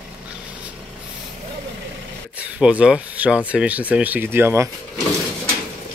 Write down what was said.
Evet, Bozo şu an sevinçli sevinçli gidiyor ama.